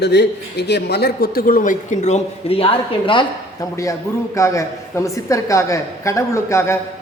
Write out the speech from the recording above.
இங்கே மலர் கொத்துகளும் வைக்கின்றோம். இது யாருக்கு என்றால் நம்முடைய குருவுக்காக, நம்ம சித்தருக்காக, கடவுளுக்காக.